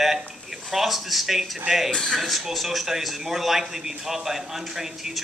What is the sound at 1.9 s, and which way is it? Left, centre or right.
Speech, centre.